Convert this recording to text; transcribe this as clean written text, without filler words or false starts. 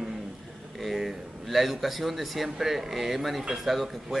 La educación de siempre he manifestado que fue.